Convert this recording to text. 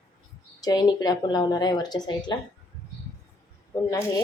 चैन इकडे आपण लावणार आहे वरच्या साईडला. पुन्हा हे.